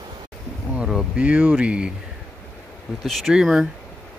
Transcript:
What a beauty with the streamer.